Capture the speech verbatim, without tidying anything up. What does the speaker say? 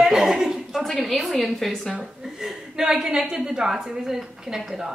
Oh, it's like an alien face now. No, I connected the dots. It was a connected dot.